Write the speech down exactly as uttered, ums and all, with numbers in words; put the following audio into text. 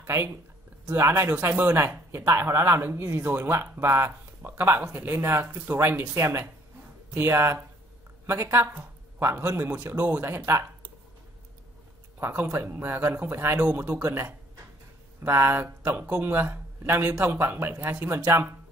Cái dự án Idle Cyber này hiện tại họ đã làm được cái gì rồi đúng không ạ? Và các bạn có thể lên uh, CryptoRank để xem này. Thì uh, market cap khoảng hơn mười một triệu đô, giá hiện tại khoảng không, gần không phẩy hai đô một token này, và tổng cung uh, đang lưu thông khoảng bảy phẩy hai chín phần trăm.